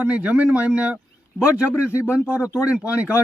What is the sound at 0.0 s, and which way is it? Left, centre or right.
Speech, centre.